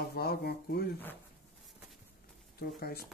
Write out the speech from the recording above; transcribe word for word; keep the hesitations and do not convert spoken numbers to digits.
Lavar alguma coisa. Trocar isso.